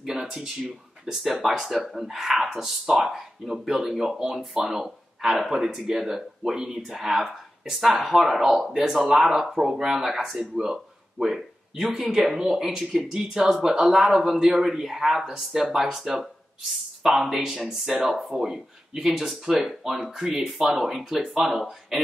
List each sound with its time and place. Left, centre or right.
0.0 s speech: centre
10.5 s a sound: centre
12.0 s speech: centre
16.2 s a sound: centre
17.2 s speech: centre
21.4 s speech: centre